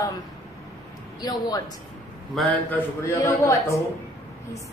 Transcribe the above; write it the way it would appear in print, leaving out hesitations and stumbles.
You know what? मैं इनका शुक्रिया अदा करता हूँ।